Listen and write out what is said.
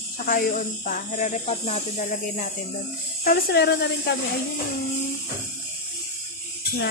Tsaka yun pa. Re-repot natin, lalagay natin doon. Tapos meron na rin kami, ayun yung